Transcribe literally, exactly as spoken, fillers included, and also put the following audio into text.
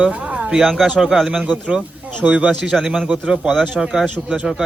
প্রিয়াঙ্কা সরকার আলিমান গোত্র, শৈবাশিস আলিমান গোত্র, পলাশ সরকার, শুক্লা সরকার।